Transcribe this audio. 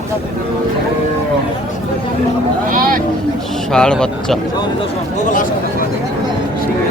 ষাঁড় বাচ্চা।